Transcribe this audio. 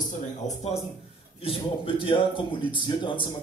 Musst ein wenig aufpassen. Ich hab mit der kommuniziert, da hat sie mir